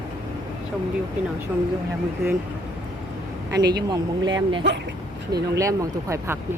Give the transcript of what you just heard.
ชมวิวพี่น้องชมวิวยามมื้อคืน อันนี้อยู่หมองโรงแรมเนี่ยนี่โรงแรมหมองตุกข่อยพักนี่